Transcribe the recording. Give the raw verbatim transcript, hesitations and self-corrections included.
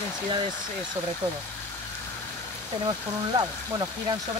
Densidades eh, sobre todo. Tenemos por un lado, bueno, giran sobre